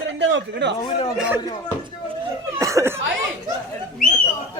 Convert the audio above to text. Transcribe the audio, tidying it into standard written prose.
എന്റെ നോക്ക്, ഇങ്ങട് വാ.